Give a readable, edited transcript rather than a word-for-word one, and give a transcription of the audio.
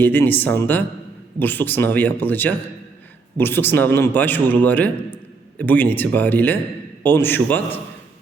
7 Nisan'da bursluluk sınavı yapılacak. Bursluluk sınavının başvuruları bugün itibariyle 10 Şubat.